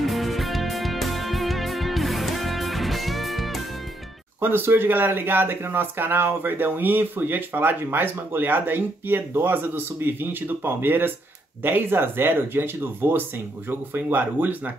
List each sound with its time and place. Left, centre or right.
0.0 s music: centre
4.4 s speech: right